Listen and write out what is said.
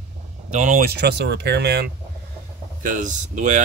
Don't always trust a repairman, because the way